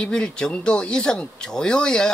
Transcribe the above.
10일 정도 이상 조여야.